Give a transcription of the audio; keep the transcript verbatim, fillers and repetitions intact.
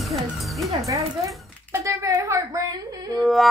Because these are very good, but they're very heartburn.